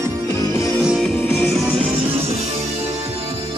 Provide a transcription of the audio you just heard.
(no speech)